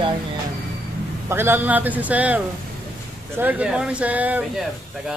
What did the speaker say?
Ayan. Pakilala natin si Sir. Sir, good morning, sir. Rainier, taga.